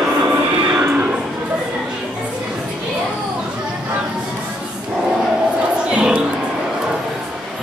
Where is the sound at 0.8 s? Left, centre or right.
Right.